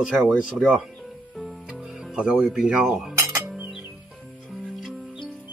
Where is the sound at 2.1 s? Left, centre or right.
Centre.